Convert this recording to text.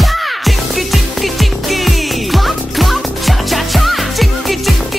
Chicky, chicky, chicky. Clap, clap, cha, cha, cha. Chicky, chicky.